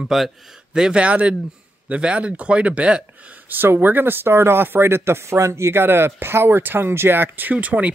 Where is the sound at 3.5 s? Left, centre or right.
Right.